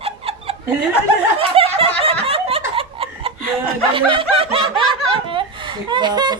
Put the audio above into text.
Nagpapakita.